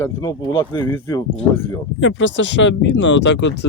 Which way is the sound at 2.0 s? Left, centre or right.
Left.